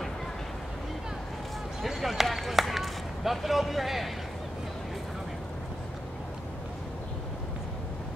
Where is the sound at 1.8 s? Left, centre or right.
Centre.